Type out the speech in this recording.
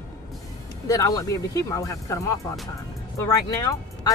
That I wouldn't be able to keep them. I would have to cut them off all the time. But right now, I